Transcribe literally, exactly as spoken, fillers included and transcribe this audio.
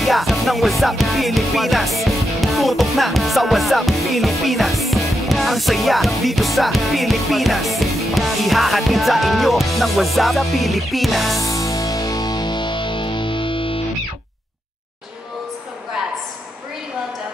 Ng Wazzup Pilipinas. Tutok na sa What's Up Pilipinas. Ang saya dito sa Pilipinas. Ihahatid sa inyo ng What's Up Pilipinas. Jules, congrats. Really well done.